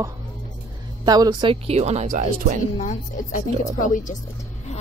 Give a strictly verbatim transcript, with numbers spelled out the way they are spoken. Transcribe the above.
That would look so cute on Isaiah's twin. Months. It's, I think it's probably just a